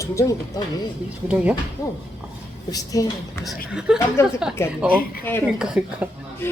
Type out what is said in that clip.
정장 입었다 얘. 정장이야? 어. 역시 테헤란 깜장색밖에 안 입어. 어. 그러니까.